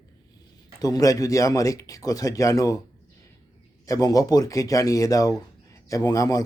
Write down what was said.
তোমরা যদি আমার একটি কথা জানো এবং অপরকে জানিয়ে দাও এবং আমার।